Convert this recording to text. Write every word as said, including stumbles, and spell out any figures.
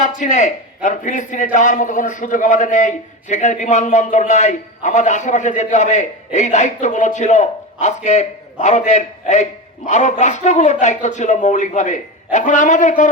যাচ্ছি না, কারণ ফিলিস্তিনে যাওয়ার মতো কোনো সুযোগ আমাদের নেই, সেখানে বিমানবন্দর নাই, আমাদের আশেপাশে যেতে হবে। এই দায়িত্বগুলো ছিল আজকে ভারতের এই আরব রাষ্ট্রগুলোর দায়িত্ব ছিল মৌলিকভাবে। এখন আমাদের।